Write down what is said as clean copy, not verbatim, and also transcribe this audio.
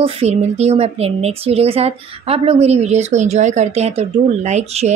फिर मिलती हूँ मैं अपने नेक्स्ट वीडियो के साथ। आप लोग मेरी वीडियोज़ को एंजॉय करते हैं तो do like, share.